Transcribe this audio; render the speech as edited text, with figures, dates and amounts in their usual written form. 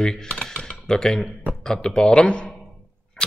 Looking at the bottom.